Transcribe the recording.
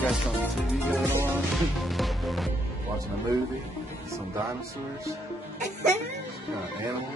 Got some TV going on. Watching a movie, some dinosaurs, animals.